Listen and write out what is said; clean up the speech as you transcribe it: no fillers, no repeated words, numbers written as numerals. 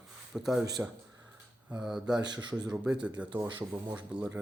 Питаюся далі щось робити для того, щоб можна було.